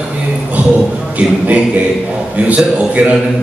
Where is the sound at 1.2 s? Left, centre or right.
Right.